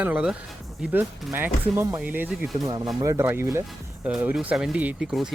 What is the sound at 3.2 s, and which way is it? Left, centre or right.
Speech, right.